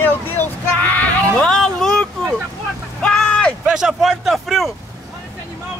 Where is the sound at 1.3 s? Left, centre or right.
Centre.